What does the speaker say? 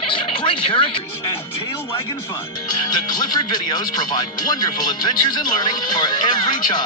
Great characters and tail wagging fun. The Clifford videos provide wonderful adventures and learning for every child.